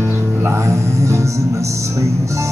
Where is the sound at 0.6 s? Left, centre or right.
Right.